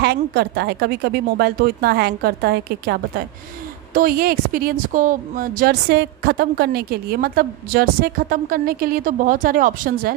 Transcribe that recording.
Hang करता है। कभी कभी मोबाइल तो इतना हैंग करता है कि क्या बताएं। तो ये एक्सपीरियंस को जड़ से ख़त्म करने के लिए, मतलब जड़ से ख़त्म करने के लिए तो बहुत सारे ऑप्शंस हैं।